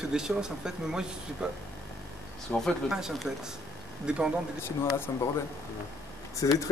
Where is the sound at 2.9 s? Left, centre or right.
Centre.